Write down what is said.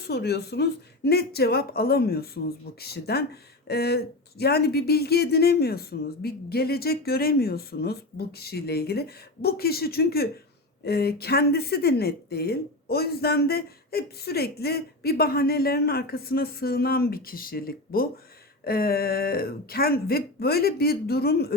Soruyorsunuz, net cevap alamıyorsunuz bu kişiden. Yani bir bilgi edinemiyorsunuz, bir gelecek göremiyorsunuz bu kişiyle ilgili. Bu kişi çünkü kendisi de net değil. O yüzden de hep sürekli bir bahanelerin arkasına sığınan bir kişilik bu. Ve böyle bir durum.